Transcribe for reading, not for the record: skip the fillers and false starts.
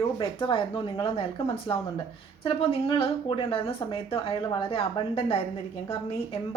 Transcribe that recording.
Better ആയിരുന്നു നിങ്ങളെന്ന് അയാൾക്ക് മനസ്സിലാവുന്നുണ്ട്. ചിലപ്പോൾ നിങ്ങൾ കൂടെ ഉണ്ടായിരുന്ന സമയത്ത് അയാൾ വളരെ അബണ്ടന്റ് ആയിരുന്നിരിക്കും. കാരണം ഈ